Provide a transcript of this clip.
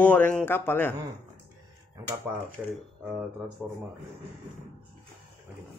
Oh, yang kapal ya? Yang kapal seri Transformer. Lagi.